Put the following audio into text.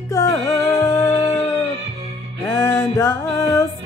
Up, and I'll